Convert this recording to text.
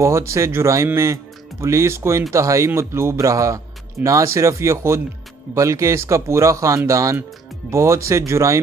बहुत से जुराइम में पुलिस को इंतहाई मतलूब रहा। ना सिर्फ ये ख़ुद बल्कि इसका पूरा ख़ानदान बहुत से जुराइम।